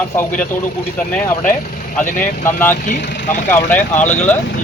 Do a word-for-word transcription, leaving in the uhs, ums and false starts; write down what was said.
സൗകര്യത്തോടു കൂടി തന്നെ അവിടെ അതിനെ നന്നാക്കി നമുക്ക് അവിടെ ആളുകൾ.